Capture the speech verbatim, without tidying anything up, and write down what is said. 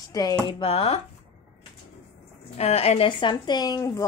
Stable. Uh, and there's something.